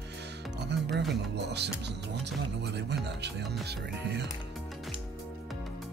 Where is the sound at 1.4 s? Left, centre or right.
Right.